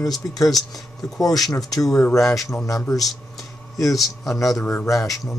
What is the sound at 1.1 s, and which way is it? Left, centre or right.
A man's voice, left.